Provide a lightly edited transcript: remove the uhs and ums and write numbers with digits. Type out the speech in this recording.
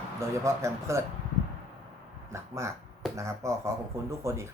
โดยเฉพาะแพมเพิร์ส หนักมากนะครับ ก็ขอขอบคุณทุกคนอีก